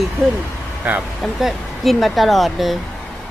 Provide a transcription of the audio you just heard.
ขึ้น ครับ แล้วมันก็กินมาตลอดเลย